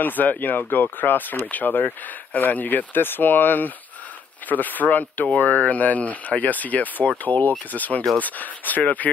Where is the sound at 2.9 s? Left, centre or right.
Left.